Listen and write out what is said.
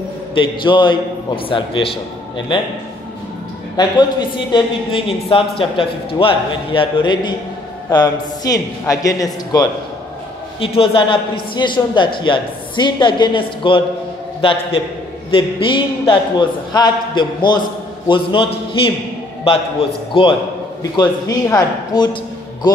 The joy of salvation. Amen. Like what we see David doing in Psalms chapter 51 when he had already sinned against God. It was an appreciation that he had sinned against God, that the being that was hurt the most was not him, but was God, because he had put God.